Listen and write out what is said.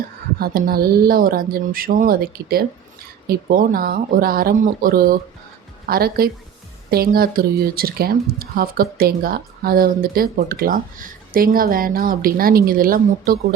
அதை நல்லா ஒரு 5 நிமிஷம் வதக்கிட்டு, இப்போது நான் ஒரு அரை கை தேங்காய் துருவி வச்சுருக்கேன். 1/2 கப் தேங்காய் அதை வந்துட்டு போட்டுக்கலாம். தேங்காய் வேணாம் அப்படின்னா நீங்கள் இதெல்லாம் முட்டை கூட.